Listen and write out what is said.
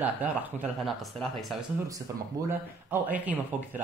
3 راح تكون 3 ناقص 3 يساوي 0، 0 مقبولة، أو أي قيمة فوق 3.